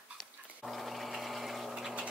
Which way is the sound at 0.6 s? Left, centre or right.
Centre.